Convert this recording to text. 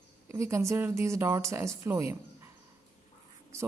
We consider these dots as phloem. So